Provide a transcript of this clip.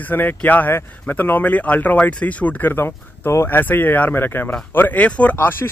है क्या है। मैं तो normally ultra wide से ही शूट करता हूँ, तो ऐसा ही है यार मेरा कैमरा। और A4 Ashish।